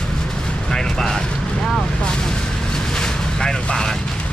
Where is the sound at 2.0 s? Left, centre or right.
Centre.